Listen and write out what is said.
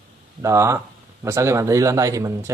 Đó, và sau khi mà đi lên đây thì mình sẽ.